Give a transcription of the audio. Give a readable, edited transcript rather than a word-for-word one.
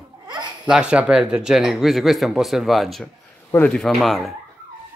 Lascia perdere, Jenny, questo è un po' selvaggio. Quello ti fa male.